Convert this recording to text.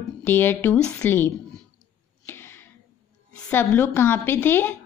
Dare to sleep. सब लोग कहाँ पे थे?